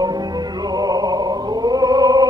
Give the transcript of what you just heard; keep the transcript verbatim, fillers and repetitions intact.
mia.